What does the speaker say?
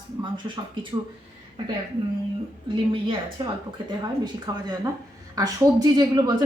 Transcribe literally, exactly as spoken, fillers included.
মাংস সব কিছু একটা লিমি ইয়ে আছে, অল্প খেতে হয়, বেশি খাওয়া যায় না। আর সবজি যেগুলো বলছে।